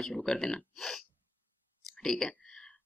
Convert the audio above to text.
शुरू कर देना, ठीक है।